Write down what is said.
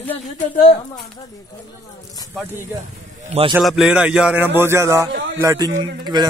माशाल्लाह player I जा रहे हैं बहुत ज्यादा लाइटिंग की वजह।